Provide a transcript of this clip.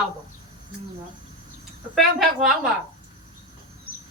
บ่ แป้งแพ็คของบ่